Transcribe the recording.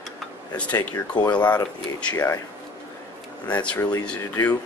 is take your coil out of the HEI. And that's real easy to do.